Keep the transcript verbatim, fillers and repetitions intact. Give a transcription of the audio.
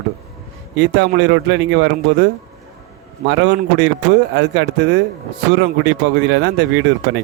ஈத்தாமொழி ரோட்டில் நீங்கள் வரும்போது மறவன் குடியிருப்பு, அதுக்கு அடுத்தது சூரங்குடி பகுதியில் தான் இந்த வீடு விற்பனை.